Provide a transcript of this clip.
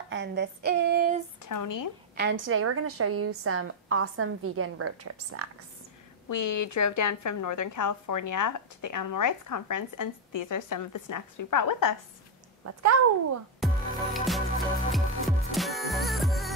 And this is Tony. And today we're going to show you some awesome vegan road trip snacks. We drove down from Northern California to the Animal Rights Conference, and these are some of the snacks we brought with us. Let's go!